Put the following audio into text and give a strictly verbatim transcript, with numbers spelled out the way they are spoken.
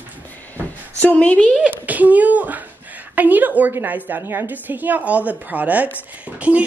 So maybe, can you, I need to organize down here. I'm just taking out all the products. Can you